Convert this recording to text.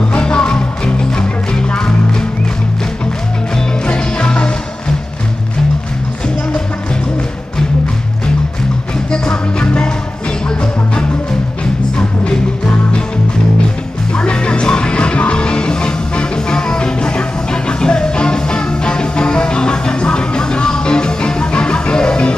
Stop me now. Pretty I see I look like a pig. You can tell me I'm bad. See I look like a pig. Stop me now. I reckon tell me I'm wrong. Say I look like a pig. I reckon tell me I'm wrong. Look like a pig.